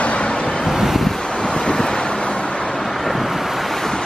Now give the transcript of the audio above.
(no speech)